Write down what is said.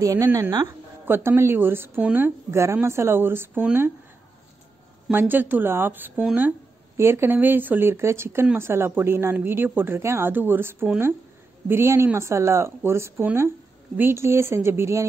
என்னென்னா கொத்தமல்லி ஒரு ஸ்பூனு, கரம் மசாலா ஒரு ஸ்பூனு, மஞ்சள் தூள் 1/2 ஸ்பூனு, ஏற்கனவே சொல்லியிருக்கிற சிக்கன் மசாலா பொடி நான் வீடியோ போட்டிருக்கேன் அது ஒரு ஸ்பூனு, பிரியாணி மசாலா ஒரு ஸ்பூனு, வீட்லேயே செஞ்ச பிரியாணி.